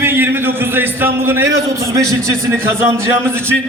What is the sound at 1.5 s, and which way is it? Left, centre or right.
A man's voice, right.